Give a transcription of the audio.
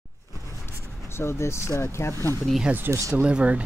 So this cab company has just delivered.